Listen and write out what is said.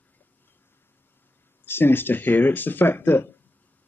sinister here. It's the fact that